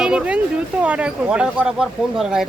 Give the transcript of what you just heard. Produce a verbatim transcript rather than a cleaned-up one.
নেবেন দ্রুত অর্ডার করবেন। অর্ডার করার পর ফোন ধরে না।